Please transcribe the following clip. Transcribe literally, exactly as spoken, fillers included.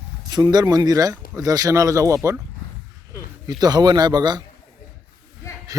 सुंदर मंदिर आहे, दर्शनाला जाऊ आपण. इथं हवन आहे बघा.